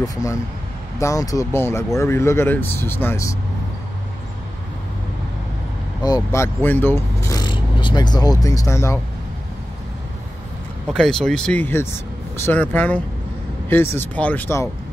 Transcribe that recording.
Beautiful, man. Down to the bone. Like wherever you look at it, it's just nice. Oh, back window just makes the whole thing stand out. Okay, so you see his center panel, his is polished out.